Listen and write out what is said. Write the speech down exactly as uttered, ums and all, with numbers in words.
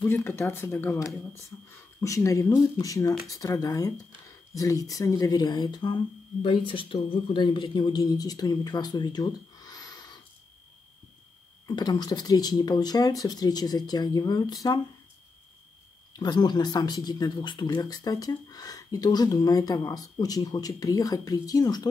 Будет пытаться договариваться. Мужчина ревнует, мужчина страдает, злится, не доверяет вам, боится, что вы куда-нибудь от него денетесь, кто-нибудь вас уведет. Потому что встречи не получаются, встречи затягиваются. Возможно, сам сидит на двух стульях, кстати, и тоже думает о вас. Очень хочет приехать, прийти, но что